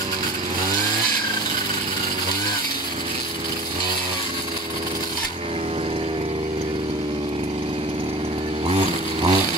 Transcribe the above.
(no speech)